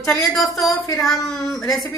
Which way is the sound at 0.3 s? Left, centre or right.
Centre.